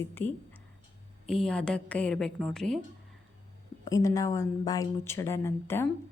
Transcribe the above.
ರೀತಿ ಈ ಹದಕ್ಕೆ ಇರ್ಬೇಕು ನೋಡ್ರಿ. ಇದನ್ನು ಒಂದು ಬಾಯಿ ಮುಚ್ಚಿಡೋಣಂತ.